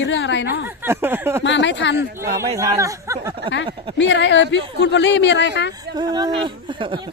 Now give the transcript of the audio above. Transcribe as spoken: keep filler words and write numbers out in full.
เรื่องอะไรเนาะ มาไม่ทัน มาไม่ทัน ฮะมีอะไรเอ่ยพี่คุณพอลลี่มีอะไรคะ